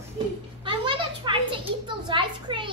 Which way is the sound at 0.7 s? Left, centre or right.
Centre.